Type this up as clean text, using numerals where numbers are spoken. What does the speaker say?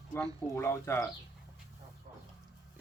วังปู่เราจะ